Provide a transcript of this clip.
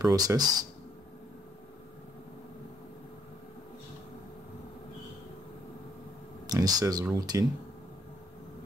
Process. And it says rooting.